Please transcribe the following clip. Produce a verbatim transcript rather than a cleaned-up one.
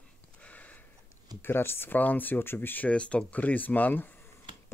Gracz z Francji, oczywiście jest to Griezmann.